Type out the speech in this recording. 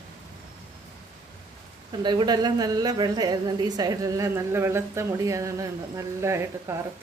കണ്ടോ, ഇവിടെ എല്ലാം നല്ല വെള്ളമായിരുന്നു. ഈ സൈഡിലെല്ലാം നല്ല വെളുത്ത മുടിയായതുകൊണ്ട് കണ്ടോ നല്ലതായിട്ട് കറുത്ത്.